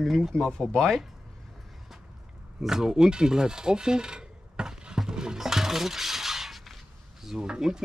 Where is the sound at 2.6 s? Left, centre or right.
Centre.